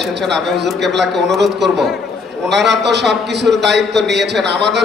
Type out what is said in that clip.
এসেছেন। আমি হুজুর কেবলাকে অনুরোধ করব, ওনারা তো সবকিছুর দায়িত্ব নিয়েছেন, আমাদের।